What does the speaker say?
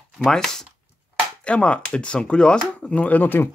Mas é uma edição curiosa, eu não tenho